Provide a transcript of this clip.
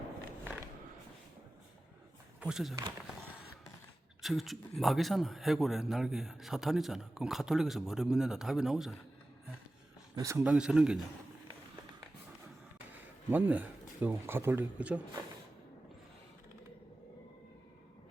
보세요. 저기 마귀잖아. 해골에 날개 사탄이잖아. 그럼 가톨릭에서 뭐를 믿는다 답이 나오잖아. 예? 왜 성당에 저런 게 있냐고. 맞네. 요 가톨릭, 그죠?